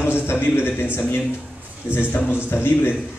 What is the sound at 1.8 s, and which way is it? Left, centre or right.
A man's voice, left.